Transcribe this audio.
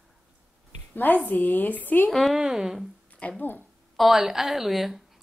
Mas esse é bom. Olha, aleluia.